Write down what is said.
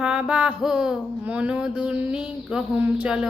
মহাবাহো মনোদুর্নিগ্রহম চল।